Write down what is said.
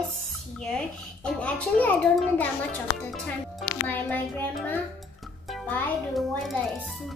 Here, and actually I don't know that much of the time. My grandma buy the one that is.